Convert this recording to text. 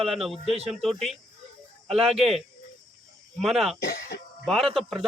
అన్న ఉద్దేశంతో, అలాగే మన భారత ప్రధాని.